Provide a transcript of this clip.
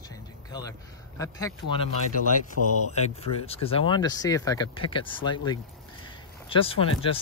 Changing color. I picked one of my delightful eggfruits because I wanted to see if I could pick it slightly just when it just